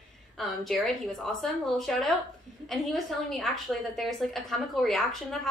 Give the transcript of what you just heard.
Jared, he was awesome, little shout out. And he was telling me actually that there's like a chemical reaction that